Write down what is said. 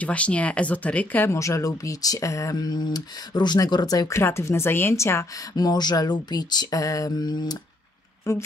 Właśnie ezoterykę, może lubić różnego rodzaju kreatywne zajęcia, może lubić